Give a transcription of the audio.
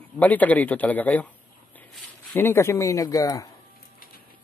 Bali taga rito talaga kayo. Nining kasi may nag